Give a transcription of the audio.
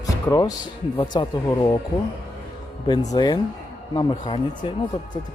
Cross 20-го року, бензин на механіці. Ну, це.